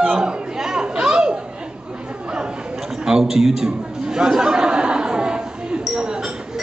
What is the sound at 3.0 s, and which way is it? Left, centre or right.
Speech, centre.